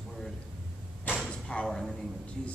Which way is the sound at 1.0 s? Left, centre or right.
Centre.